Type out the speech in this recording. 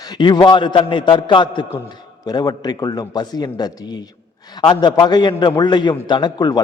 இவ்வாறு தன்னை தற்காத்து கொண்டு பிறவற்றை கொள்ளும் பசி என்ற தீயையும் அந்த பகை என்ற முள்ளையும் தனக்குள்.